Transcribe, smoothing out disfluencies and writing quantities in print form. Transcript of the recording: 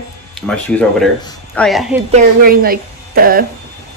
My shoes are over there. Oh yeah, they're wearing like the.